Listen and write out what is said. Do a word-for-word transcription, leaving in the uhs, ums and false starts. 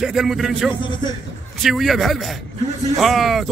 هذا المدرب نشوف شي وياه بحال بحال. ها.